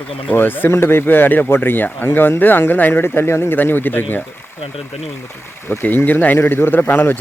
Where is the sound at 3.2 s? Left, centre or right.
Left.